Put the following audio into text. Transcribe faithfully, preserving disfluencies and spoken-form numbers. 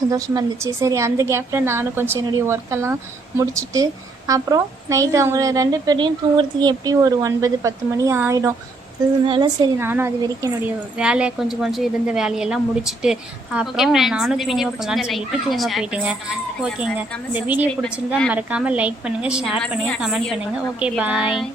சந்தோஷமாக இருந்துச்சு. சரி, அந்த கேப்பில் நானும் கொஞ்சம் என்னுடைய ஒர்க்கெல்லாம் முடிச்சுட்டு அப்புறம் நைட்டு அவங்க ரெண்டு பேரையும் தூங்குறதுக்கு எப்படியும் ஒரு ஒன்பது பத்து மணி ஆகிடும். அதனால சரி, நானும் அது வரைக்கும் என்னுடைய வேலையை கொஞ்சம் கொஞ்சம் இருந்த வேலையெல்லாம் முடிச்சுட்டு அப்புறம் நானும் தூங்க போகலான்னு சொல்லிட்டு தூங்க போயிட்டேங்க. ஓகேங்க, இந்த வீடியோ பிடிச்சிருந்தா மறக்காமல் லைக் பண்ணுங்கள், ஷேர் பண்ணுங்கள், கமெண்ட் பண்ணுங்கள். ஓகே, பாய்.